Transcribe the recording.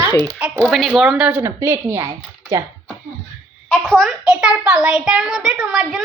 অবশ্যই ওভেনে গরম দেওয়ার জন্য প্লেট নিয়ে আয়, যা। এখন এটার পালা, এটার মধ্যে তোমার জন্য।